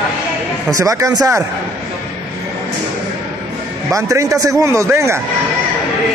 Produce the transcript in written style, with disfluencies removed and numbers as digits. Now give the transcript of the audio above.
No se va a cansar. Van 30 segundos, venga.